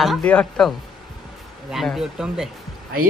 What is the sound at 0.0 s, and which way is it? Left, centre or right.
Speech, centre.